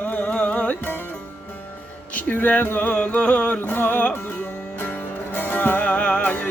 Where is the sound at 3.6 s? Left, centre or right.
Left.